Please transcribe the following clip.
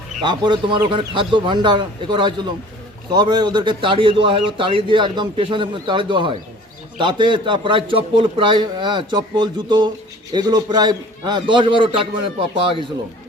তারপরে তোমার ওখানে খাদ্য ভাণ্ডার এ করা হয়েছিল, তবে ওদেরকে তাড়িয়ে দেওয়া হলো, তাড়িয়ে দিয়ে একদম স্টেশনে তাড়িয়ে দেওয়া হয়। তাতে তা প্রায় চপ্পল, প্রায় চপ্পল জুতো এগুলো প্রায় 10-12 টাকা মানে পাওয়া গেছিলো।